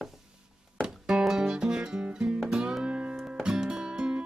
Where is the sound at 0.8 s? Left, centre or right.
Centre.